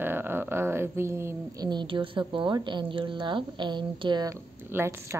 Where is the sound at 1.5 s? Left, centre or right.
Right.